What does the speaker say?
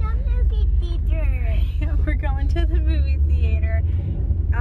Movie theater. Yeah, we're going to the movie theater.